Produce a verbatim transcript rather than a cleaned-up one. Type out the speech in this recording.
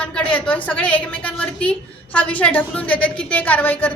कडे येतोय. सगळे एकमेकांवरती हा विषय ढकलून देतात की ते कारवाई करतील.